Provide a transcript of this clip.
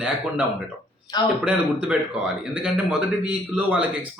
లేకుండా ఉండటం. ఎప్పుడైనా గుర్తుపెట్టుకోవాలి. ఎందుకంటే మొదటి వీక్ లో వాళ్ళకి.